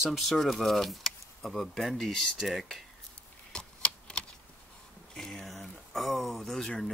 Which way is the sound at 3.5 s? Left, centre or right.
Centre.